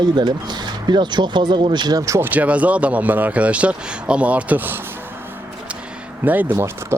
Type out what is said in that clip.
Gidelim. Biraz çok fazla konuşacağım. Çok geveze adamım ben arkadaşlar. Ama artık neydim artık?